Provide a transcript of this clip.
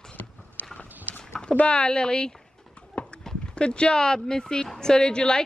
Goodbye, Lily. Good job, Missy. So did you like